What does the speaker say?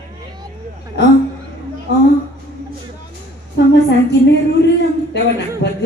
อ๋อ อ๋อ ฟังภาษาอังกฤษไม่รู้เรื่อง แต่ว่าหนังเพิ่น